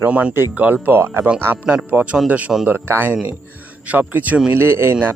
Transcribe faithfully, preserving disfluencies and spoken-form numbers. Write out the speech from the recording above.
Romantic গল্প এবং আপনার পছন্দের সুন্দর কাহিনী, সব কিছু মিলিয়ে এই।